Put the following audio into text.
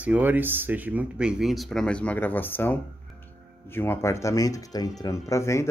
Senhores, sejam muito bem-vindos para mais uma gravação de um apartamento que está entrando para venda.